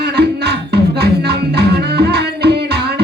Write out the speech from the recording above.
நன்னா கண்ணம் தானே நானே.